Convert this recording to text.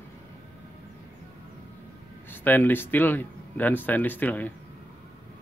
Stainless steel dan stainless steel ya.